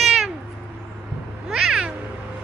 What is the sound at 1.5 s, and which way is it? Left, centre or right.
Meow, centre.